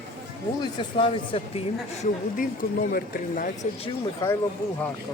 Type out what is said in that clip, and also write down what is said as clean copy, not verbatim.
Вулиця славиться тим, що в будинку номер 13 жив Михайло Булгаков.